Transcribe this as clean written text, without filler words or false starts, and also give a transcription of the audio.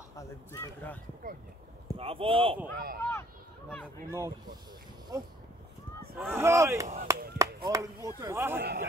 Ale widzę, że gra Brawo! Na lewą nogę. Aj! Ale było też.